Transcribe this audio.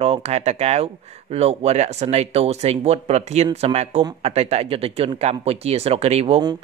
រងខេត្តតាកែវ លោកវរៈសេនីយ៍តូសេងវុធ ប្រធានសមាគមអតីតយុទ្ធជនកម្ពុជាស្រុកគិរីវង្ស។